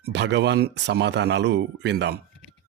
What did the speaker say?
భగవాన్ సమాధానాలు విందాం.